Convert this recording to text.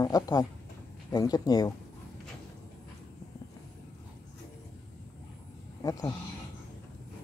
Ít thôi, đừng chích nhiều, ít thôi.